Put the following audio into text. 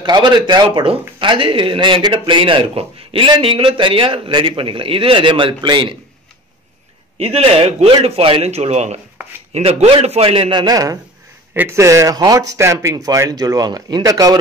Cover தேவைப்படும், அது நான் என்கிட்ட பிளெயினாக இருக்கும். இல்லை நீங்களும் தனியாக ரெடி பண்ணிக்கலாம். இது அதே மாதிரி பிளெயின். இதில் கோல்டு ஃபாயில்னு சொல்லுவாங்க. இந்த கோல்டு ஃபாயில் என்னன்னா it's hot stamping ஃபாயில்னு சொல்லுவாங்க. இந்த கவர்.